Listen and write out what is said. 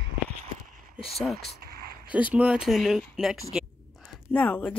This sucks. So let's move on to the next game. Now,